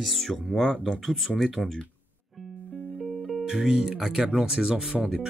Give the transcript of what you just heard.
Sur moi dans toute son étendue. Puis, accablant ses enfants des